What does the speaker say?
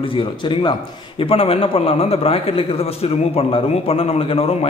0. சரிங்களா? இப்போ நம்ம என்ன பண்ணலாம்னா இந்த ப்ராக்கெட்டில் இருக்கிறத ஃபஸ்ட்டு ரிமூவ் பண்ணலாம். ரிமூவ் பண்ணால் நம்மளுக்கு என்ன வரும்?